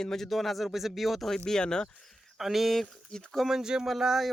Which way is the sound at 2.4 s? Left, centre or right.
Centre.